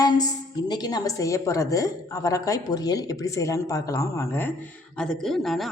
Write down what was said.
Friends, இன்றைக்கி நம்ம செய்ய போகிறது அவரைக்காய் பொரியல் எப்படி செய்யலான்னு பார்க்கலாம் வாங்க. அதுக்கு நான்